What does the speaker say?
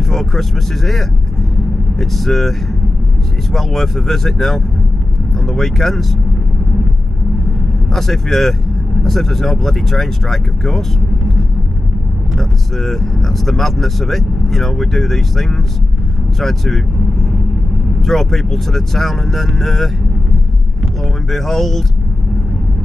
Before Christmas is here. It's well worth a visit now on the weekends. That's if there's no bloody train strike, of course. That's the madness of it. You know, we do these things trying to draw people to the town, and then lo and behold,